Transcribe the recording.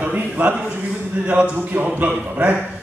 Vladimír, že vy budete dělat zvuky Ondrovi, dobre?